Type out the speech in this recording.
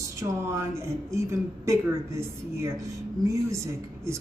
Strong and even bigger this year. Music is